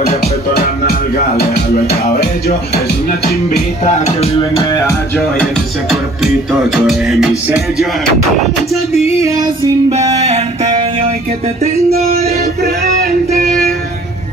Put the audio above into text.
Le aprieto la nalga, le jalo el cabello. Es una chimbita que vive en Medallo y en ese cuerpito yo dejé mi sello. Muchos días sin verte y hoy que te tengo de frente.